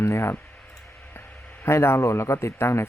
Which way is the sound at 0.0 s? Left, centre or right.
Left.